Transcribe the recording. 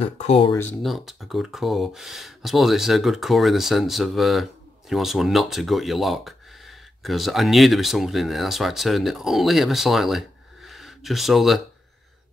That core is not a good core. I suppose it's a good core in the sense of you want someone not to gut your lock, because I knew there was something in there. That's why I turned it only ever slightly, just so the